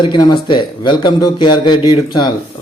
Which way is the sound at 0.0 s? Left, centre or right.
Centre.